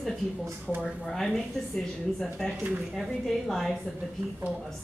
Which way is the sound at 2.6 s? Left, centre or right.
Right.